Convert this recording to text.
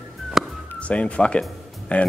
Saying fuck it. And